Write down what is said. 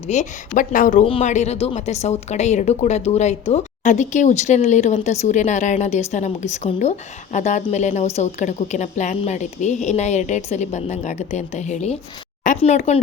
But ನಾವು room ಮಾಡಿರೋದು ಮತ್ತು ಸೌತ್ ಕಡೆ ಎರಡೂ ಕೂಡ ದೂರ ಇತ್ತು. ಅದಕ್ಕೆ ಉಜಿರೆನಲ್ಲಿರುವಂಥ ಸೂರ್ಯನಾರಾಯಣ ದೇವಸ್ಥಾನ ಮುಗಿಸ್ಕೊಂಡು ಅದಾದಮೇಲೆ ನಾವು ಸೌತ್ ಕಡೆ ಕುಕ್ಕೆನ ಪ್ಲ್ಯಾನ್ ಮಾಡಿದ್ವಿ. ಇನ್ನು ಎರಡೆರಡು ಸಲ ಬಂದಂಗೆ ಆಗುತ್ತೆ ಅಂತ ಹೇಳಿ ಆ್ಯಪ್ ನೋಡ್ಕೊಂಡು.